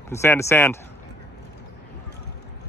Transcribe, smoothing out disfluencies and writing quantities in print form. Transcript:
Sand to sand.